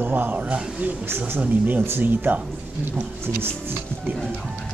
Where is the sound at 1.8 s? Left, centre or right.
Right.